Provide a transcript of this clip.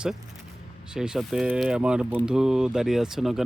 সেই সাথে আমার বন্ধু দাঁড়িয়ে আছেন ওখানে।